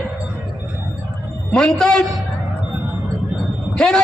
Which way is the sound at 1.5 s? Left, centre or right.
Centre.